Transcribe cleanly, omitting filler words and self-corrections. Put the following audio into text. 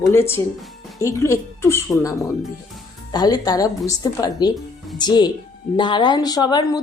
বলেছেন, এগুলো একটু শোনা মন দিয়ে, তাহলে তারা বুঝতে পারবে যে নারায়ণ সবার মধ্যে।